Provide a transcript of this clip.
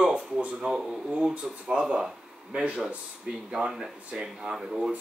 Of course, all sorts of other measures being done at the same time that also.